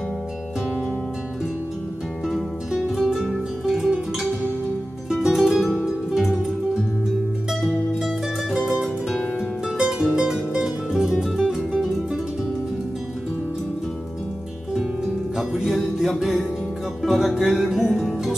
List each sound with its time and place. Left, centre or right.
2.7 s music: centre
7.6 s music: centre
9.8 s music: centre
15.3 s music: centre